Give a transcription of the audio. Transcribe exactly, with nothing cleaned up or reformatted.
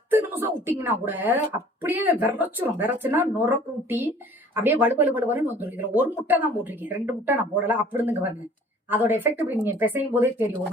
பத்து நிமிஷம் விட்டீங்கன்னா கூட அப்படியே விரைச்சிரும். விரைச்சுன்னா நுர கூட்டி அப்படியே வலுவலு வலுவலுன்னு வந்துடும். இதுல ஒரு முட்டை தான் போட்டிருக்கேன், ரெண்டு முட்டை நான் போடல. அப்படி இருந்துங்க பாருங்க, அதோட எஃபெக்ட் இப்படி நீங்க பிசையும் போதே தெரியும்.